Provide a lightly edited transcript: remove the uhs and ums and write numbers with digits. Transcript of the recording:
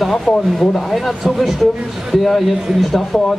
Davon wurde einer zugestimmt, der jetzt in die Stadtverordneten.